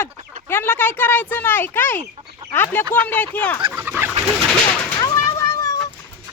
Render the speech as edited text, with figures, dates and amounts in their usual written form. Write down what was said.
यांना काय करायचं नाही काय, आपल्या कोंबड्या आहेत ह्या. आव, आव, आव, आव.